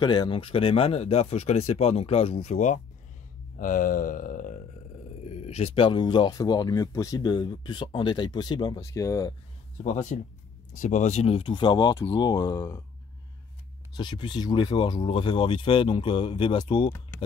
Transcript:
Connais, hein, donc je connais MAN, DAF je connaissais pas, donc là je vous le fais voir. J'espère vous avoir fait voir du mieux que possible, le plus en détail possible, hein, parce que c'est pas facile. C'est pas facile de tout faire voir toujours. Ça je sais plus si je vous l'ai fait voir, je vous le refais voir vite fait. Donc Webasto, la